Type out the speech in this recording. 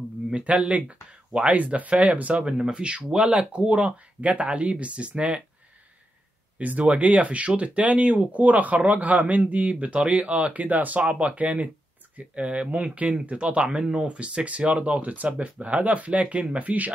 متلج وعايز دفايه بسبب ان مفيش ولا كورة جت عليه باستثناء ازدواجية في الشوط الثاني، وكوره خرجها مندي بطريقة كده صعبة كانت ممكن تتقطع منه في السكس ياردة وتتسبب بهدف، لكن مفيش.